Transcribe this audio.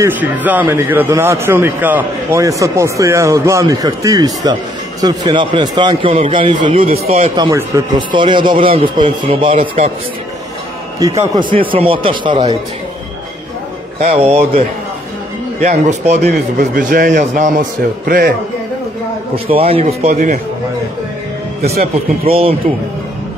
Bivši zamenik gradonačelnika, on je sad postao jedan od glavnih aktivista Srpske napredne stranke, on organizuje ljude, stoje tamo ispred prostorija. Dobar dan, gospodin Crnobarac, kako ste? I kako vas nije sramota šta radite? Evo ovde, jedan gospodin iz obezbeđenja, znamo se od pre. Poštovanje, gospodine. Je sve pod kontrolom tu?